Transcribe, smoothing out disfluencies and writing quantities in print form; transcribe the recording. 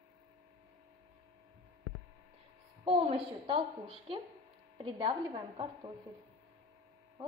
С помощью толкушки придавливаем картофель.